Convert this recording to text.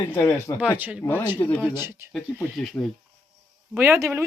Інтересно. Маленькі Бачать, бачать, такі, да, бачать. Такі потішні. Бо я дивлюсь.